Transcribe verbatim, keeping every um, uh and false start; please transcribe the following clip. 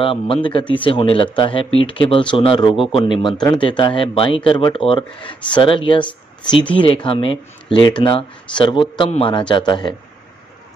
मंद गति से होने लगता है। पीठ के बल सोना रोगों को निमंत्रण देता है। बाईं करवट और सरल या सीधी रेखा में लेटना सर्वोत्तम माना जाता है।